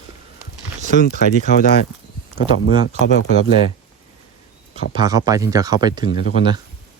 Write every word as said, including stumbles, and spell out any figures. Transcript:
ซึ่งใครที่เข้าได้ก็ต่อเมื่อเข้าไปกับคนรับแล เขาพาเข้าไปถึงจะเข้าไปถึงนะทุกคนนะ